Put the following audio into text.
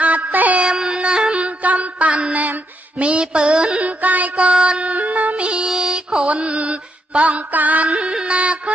เต็มน้ำกำปั้น มีปืนไกลกลมีคนป้องกันนะ